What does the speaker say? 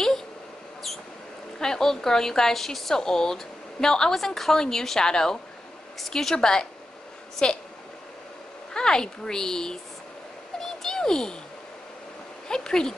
Hi, old girl, you guys. She's so old. No, I wasn't calling you Shadow. Excuse your butt. Sit. Hi, Breeze. What are you doing? Hi, pretty.